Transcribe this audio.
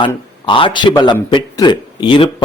ஆட்சி பலம் பெற்று இருப்ப.